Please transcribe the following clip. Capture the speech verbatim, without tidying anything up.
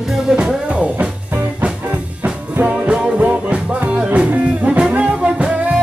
Never tell. What's on your woman's mind. You can never tell.